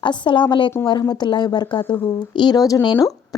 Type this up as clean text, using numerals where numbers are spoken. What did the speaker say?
అస్సలాము అలైకుం వరహమతుల్లాహి వబర్కాతుహు. ఈరోజు నేను